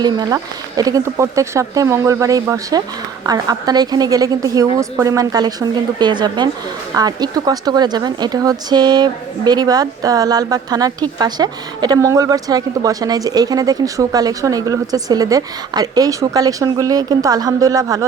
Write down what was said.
মেলা। এটা কিন্তু প্রত্যেক সপ্তাহে মঙ্গলবারেই বসে। আর আপনারা এখানে গেলে কিন্তু হিউজ পরিমাণ কালেকশন কিন্তু পেয়ে যাবেন। আর একটু কষ্ট করে যাবেন। এটা হচ্ছে বেড়িবাঁধ লালবাগ থানার ঠিক পাশে। এটা মঙ্গলবার ছাড়া কিন্তু বসে নাই। যে এইখানে দেখেন শু কালেকশন, এগুলো হচ্ছে ছেলেদের। আর এই শু কালেকশনগুলি কিন্তু আলহামদুলিল্লাহ ভালো।